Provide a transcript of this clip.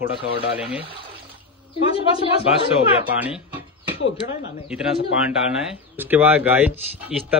थोड़ा सा और डालेंगे, बस हो गया पानी, इतना सा पानी डालना है। उसके बाद गाइस इस तरह।